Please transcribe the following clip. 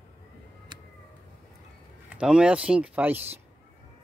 Então é assim que faz.